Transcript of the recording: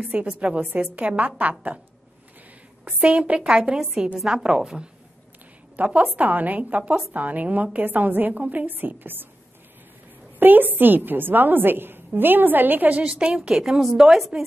Princípios para vocês, porque é batata. Sempre cai princípios na prova. Tô apostando, hein? Tô apostando em uma questãozinha com princípios. Princípios, vamos ver. Vimos ali que a gente tem o quê? Temos dois princípios.